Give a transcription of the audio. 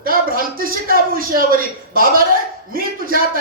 का भ्रांतीशी का विषयावरी. बाबा रे, मी तुझ्यात.